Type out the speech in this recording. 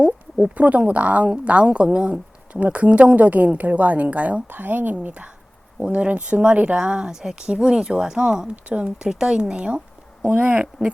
5% 정도 나은 거면 정말 긍정적인 결과 아닌가요? 다행입니다. 오늘은 주말이라 제 기분이 좋아서 좀 들떠 있네요. 오늘.